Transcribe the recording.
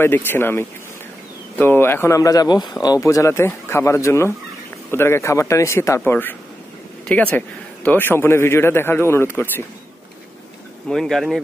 দেখছি না আমি। তো এখন আমরা যাব উপজেলাতে খাবারের জন্য, ওদের আগে খাবারটা নিচ্ছি তারপর, ঠিক আছে? তো সম্পূর্ণ ভিডিওটা দেখার অনুরোধ করছি। মহিন গাড়ি নিয়ে।